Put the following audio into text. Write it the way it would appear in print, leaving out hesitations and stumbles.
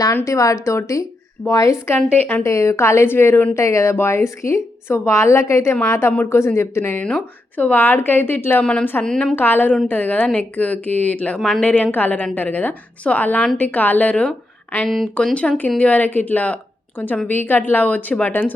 ఇలాంటి వాటితోటి బాయ్స్ కంటే అంటే కాలేజ్ వేరు ఉంటాయి కదా బాయ్స్కి, సో వాళ్ళకైతే మా తమ్ముడి కోసం చెప్తున్నా నేను. సో వాడికైతే ఇట్లా మనం సన్నం కాలర్ ఉంటుంది కదా నెక్కి, ఇట్లా మండేరియన్ కాలర్ అంటారు కదా, సో అలాంటి కాలరు అండ్ కొంచెం కింది వరకు ఇట్లా కొంచెం వీక్ అట్లా వచ్చి బటన్స్.